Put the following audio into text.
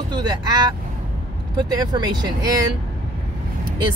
Through the app, put the information in. It